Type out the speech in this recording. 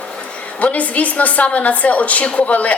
Вони, звісно, саме на це очікували.